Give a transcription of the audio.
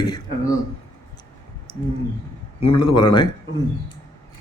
എങ്ങനെയുണ്ടെന്ന് പറയണേ.